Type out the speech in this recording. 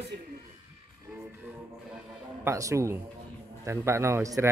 Pak Su dan Pak No istirahat.